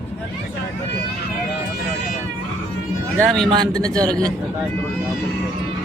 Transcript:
ഇതാ വിമാനത്തിന്റെ ചിറക്.